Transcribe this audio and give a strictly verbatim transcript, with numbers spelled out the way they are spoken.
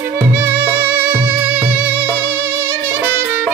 (no speech)